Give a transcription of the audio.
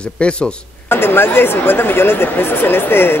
De pesos. De más de 50 millones de pesos en este